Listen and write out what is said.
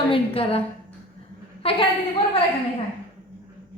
Comment करा. हाय काय दीदी, बरोबर आहे का नाही सांग?